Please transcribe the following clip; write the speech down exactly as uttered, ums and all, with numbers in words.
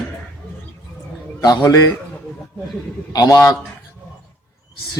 তাহলে আমার।